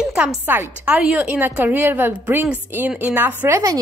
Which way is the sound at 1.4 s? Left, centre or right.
Right.